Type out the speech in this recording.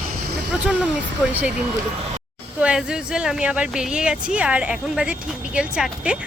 প্রচণ্ড মিস করি সেই দিনগুলো। তো অ্যাজ ইউজুয়াল আমি আবার বেরিয়ে গেছি, আর এখন বাজে ঠিক বিকেল 4টে।